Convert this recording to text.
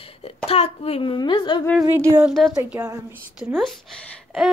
Takvimimiz öbür videoda da görmüştünüz.